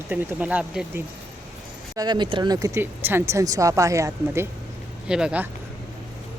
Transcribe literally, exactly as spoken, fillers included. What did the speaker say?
तर मी तुम्हाला अपडेट देईन. बघा मित्रांनो, किती छान छान शॉप आहे आतमध्ये. हे बघा.